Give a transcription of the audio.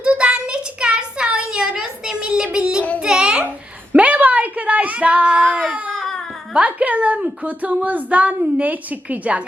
Kutudan ne çıkarsa oynuyoruz Demir'le birlikte. Merhaba arkadaşlar. Bakalım kutumuzdan ne çıkacak?